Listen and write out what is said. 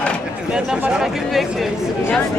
Benden başka kim bekliyor?